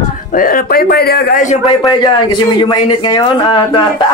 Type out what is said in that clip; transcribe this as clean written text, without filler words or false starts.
Ayan, paypay diyan guys, yung paypay dyan kasi medyo mainit ngayon at.